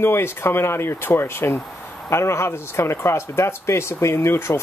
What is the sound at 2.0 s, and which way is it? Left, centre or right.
Speech, left.